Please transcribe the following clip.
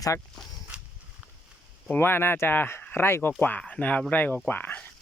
สัก ผมว่าน่าจะไร่กว่าๆนะครับ ไร่กว่าๆ